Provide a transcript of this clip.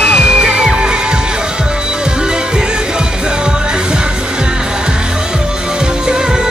내 두고 돌아서지 마.